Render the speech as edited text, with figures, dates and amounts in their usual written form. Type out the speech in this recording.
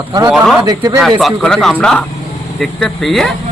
বড়। দেখতে পেয়ে তৎক্ষণাৎ আমরা দেখতে পেয়ে।